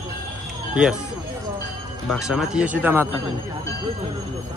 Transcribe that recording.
Yes. Bexşeme tiyê jî dema teqînê.